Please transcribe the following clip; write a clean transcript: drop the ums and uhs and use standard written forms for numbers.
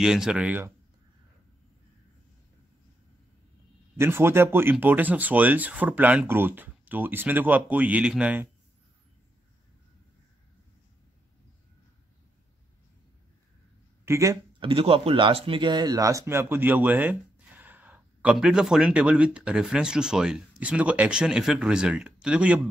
ये आंसर रहेगा। Then fourth है आपको importance of soils for plant growth, तो इसमें देखो आपको ये लिखना है। ठीक है, अभी देखो आपको लास्ट में क्या है, लास्ट में आपको दिया हुआ है complete the following table with reference to soil. इसमें देखो action, effect, result, तो देखो ये।